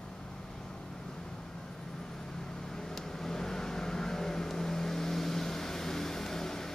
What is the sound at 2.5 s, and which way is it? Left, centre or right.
Vehicle, centre.